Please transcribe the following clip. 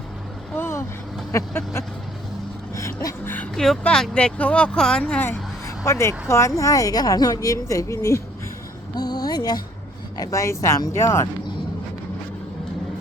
โอ้ ผิวปากเด็กเขาก็ค้อนให้พอเด็กค้อนให้ก็หันมายิ้มใส่พี่นี โอ้ยเนี่ย ไอ้ใบสามยอด